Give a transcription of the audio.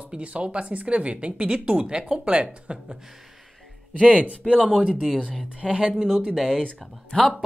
Pedir só para se inscrever, tem que pedir tudo, é completo. Gente, pelo amor de Deus, gente, é Redmi Note 10, cara.